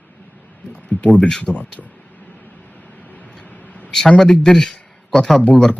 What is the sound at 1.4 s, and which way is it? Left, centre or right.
Speech, left.